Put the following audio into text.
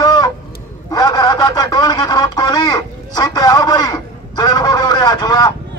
या घर जाता टोल की जरूरत को नहीं, सीधे आओ भाई, चरण को गोड़े आ जाऊंगा।